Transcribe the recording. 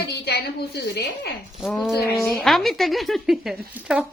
ดีใจนะผู้ซื้อเด้ โอ้ ผู้ซื้อให้เด้ เอามีแต่เงินเหรียญทอง